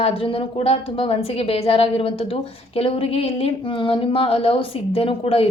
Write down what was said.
ಅದರಿಂದನೂ ಕೂಡ ತುಂಬ ಮನಸ್ಸಿಗೆ ಬೇಜಾರಾಗಿರುವಂಥದ್ದು. ಕೆಲವರಿಗೆ ಇಲ್ಲಿ ನಿಮ್ಮ ಲವ್ ಸಿಗದೇನೂ ಕೂಡ.